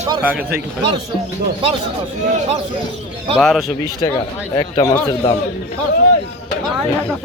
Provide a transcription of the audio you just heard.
1220 টাকা একটা মাছের দাম।